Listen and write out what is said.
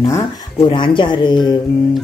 ஒரு 5-6.